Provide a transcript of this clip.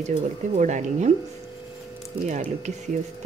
जो बोलते हैं वो डालेंगे हम। ये आलू की सेव।